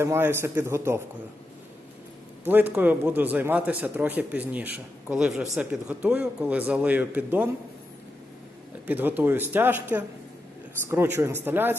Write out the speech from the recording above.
Займаюся підготовкою. Плиткою буду займатися трохи пізніше, коли вже все підготую, коли залию піддон, підготую стяжки, скручу інсталяцію.